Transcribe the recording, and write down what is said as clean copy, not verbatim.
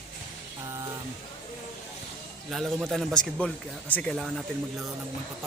Lalaro muna tayo ng basketball kasi kailangan natin maglaro ng magpapa.